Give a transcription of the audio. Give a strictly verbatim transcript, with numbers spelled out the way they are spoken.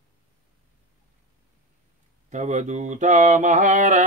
तव दूता महाराज.